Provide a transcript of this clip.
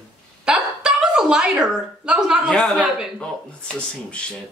That was a lighter. That was not no snapping. Oh, that's the same shit.